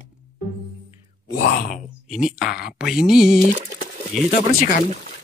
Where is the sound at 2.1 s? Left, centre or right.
Centre.